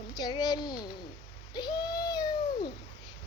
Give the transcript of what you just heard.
ผมจะเล่น